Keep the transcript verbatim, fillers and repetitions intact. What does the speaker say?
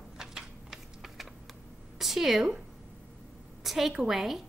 two, take away.